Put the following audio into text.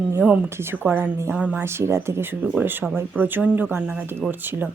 নিয়ম, কিছু করার নেই। আমার মাসিরা থেকে শুরু করে সবাই প্রচণ্ড কান্নাকাটি করছিল।